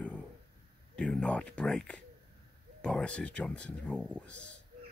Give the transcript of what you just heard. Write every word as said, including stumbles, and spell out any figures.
Do not break Boris Johnson's rules.